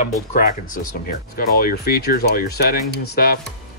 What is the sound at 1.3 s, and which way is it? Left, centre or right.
Speech, left.